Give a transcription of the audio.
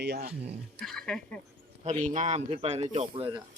ไม่ยาก ถ้ามีง่ามขึ้นไปเลยจบเลยน่ะ